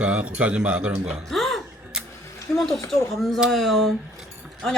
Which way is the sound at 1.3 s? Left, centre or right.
Centre.